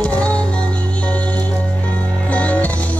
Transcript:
なのにこんなに。